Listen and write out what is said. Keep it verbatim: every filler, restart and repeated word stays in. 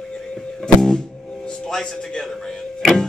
Beginning again. Splice it together, man.